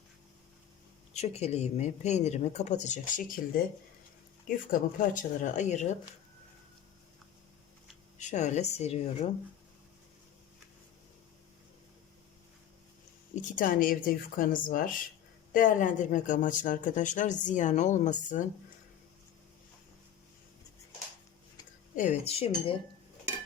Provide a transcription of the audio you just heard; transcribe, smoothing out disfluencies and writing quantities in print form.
Çökeleğimi, peynirimi kapatacak şekilde yufkamı parçalara ayırıp şöyle seriyorum. İki tane evde yufkanız var. Değerlendirmek amaçlı arkadaşlar, ziyan olmasın. Evet, şimdi.